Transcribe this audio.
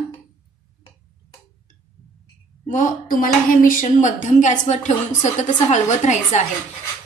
व तुम्हाला हे मिश्रण मध्यम गॅसवर ठेवून सतत असं हलवत राहायचं आहे.